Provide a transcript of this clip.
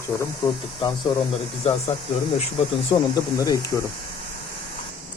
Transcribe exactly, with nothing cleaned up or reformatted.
Kuruttuktan sonra onları güzel saklıyorum ve Şubat'ın sonunda bunları ekiyorum.